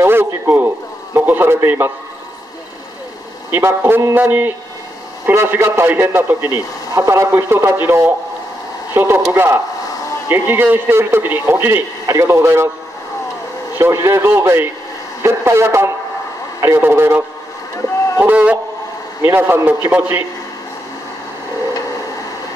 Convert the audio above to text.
大きく残されています。今こんなに暮らしが大変な時に、働く人たちの所得が激減している時に、お気にありがとうございます。消費税増税絶対あかん、ありがとうございます。この皆さんの気持ち。